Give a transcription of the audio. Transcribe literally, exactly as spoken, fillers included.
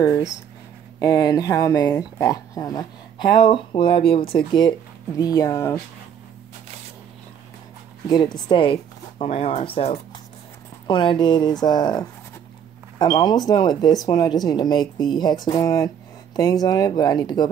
And how am I, ah, how am I, how will I be able to get the, uh, get it to stay on my arm? So what I did is, uh, I'm almost done with this one. I just need to make the hexagon things on it, but I need to go